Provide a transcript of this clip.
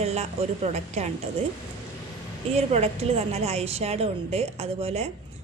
ഉള്ള ഒരു പ്രൊഡക്റ്റാണ് കേട്ടത്. ഈ ഒരു പ്രൊഡക്റ്റിൽ പറഞ്ഞാൽ ഐ ഷാഡോ ഉണ്ട്, അതുപോലെ.